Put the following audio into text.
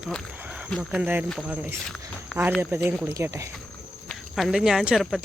അപ്പം നമുക്കെന്തായാലും പോകാം ഗൈസ്. ആദ്യപ്പോഴത്തേക്കും കുളിക്കട്ടെ. പണ്ട് ഞാൻ ചെറുപ്പത്തിൽ.